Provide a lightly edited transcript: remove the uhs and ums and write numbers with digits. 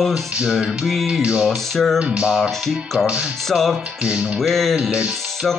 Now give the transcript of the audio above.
Gonna be your Sir Magical soft skin with lips so.